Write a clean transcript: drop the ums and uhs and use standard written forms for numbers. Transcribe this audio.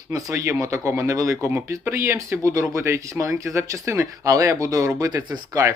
На своєму такому невеликому підприємстві, буду робити якісь маленькі запчастини, але я буду робити це з кайфом.